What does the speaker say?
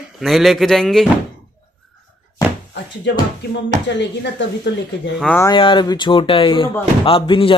नहीं लेके जाएंगे। अच्छा, जब आपकी मम्मी चलेगी ना तभी तो लेके जाएंगे। हाँ यार, अभी छोटा है ये। आप भी नहीं जा।